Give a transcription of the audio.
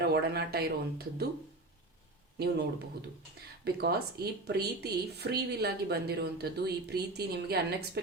ಒಡನಾಟ ಇರುವಂಥದ್ದು ನೀವು ನೋಡಬಹುದು. Because ಈ ಪ್ರೀತಿ ಫ್ರೀ will ಆಗಿ ಬಂದಿರುವಂಥದ್ದು. ಈ ಪ್ರೀತಿ ನಿಮಗೆ.